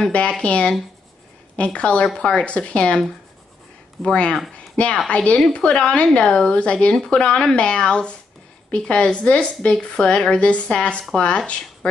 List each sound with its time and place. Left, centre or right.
0.1 s speech: left
4.0 s speech: centre